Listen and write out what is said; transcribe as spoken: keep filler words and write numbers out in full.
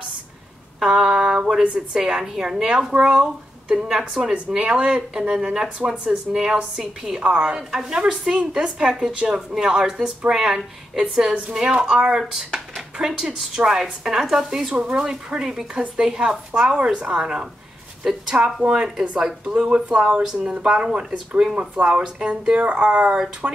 Uh, what does it say on here? Nail Grow. The next one is Nail It, and then the next one says Nail C P R. And I've never seen this package of nail art, this brand. It says Nail Art Printed Stripes, and I thought these were really pretty because they have flowers on them. The top one is like blue with flowers, and then the bottom one is green with flowers, and there are twenty.